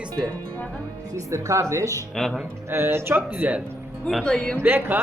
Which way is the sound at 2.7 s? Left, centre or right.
Right.